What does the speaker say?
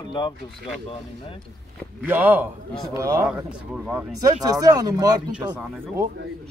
Լավ դուրս գա բանի մեջ։ Յա, Իսկ որ վաղ Սենց ես է անում մարդուն ինչ ես անելու։